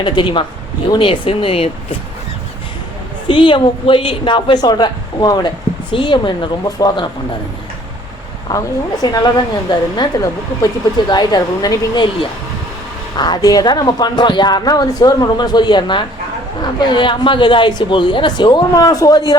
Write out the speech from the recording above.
என்ன தெரியுமா? யூனியர்ஸ்ன்னு சிஎம் போய் நான் போய் சொல்கிறேன் உமாவோட சிஎம் என்ன ரொம்ப சோதனை பண்ணாருங்க. அவங்க யூனியர்ஸ் நல்லா தாங்க இருந்தார், என்னத்தில் புக்கு பற்றி பற்றி எது ஆகிட்டாரு நினைப்பீங்க இல்லையா? அதே தான் நம்ம பண்ணுறோம். யாருன்னா வந்து சிவபெருமான் ரொம்ப சோதிக்காருன்னா அப்போ அம்மாவுக்கு எதுவும் ஆயிடுச்சு போகுது. ஏன்னா சிவபெருமான் சோதிக்கிற.